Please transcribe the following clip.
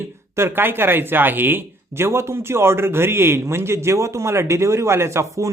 तर काय करायचं आहे, जेव्हा तुमची ऑर्डर घरी येईल, म्हणजे जेव्हा तुम्हाला डिलिव्हरीवाल्याचा फोन.